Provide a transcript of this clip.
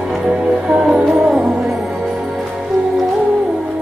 I'll always.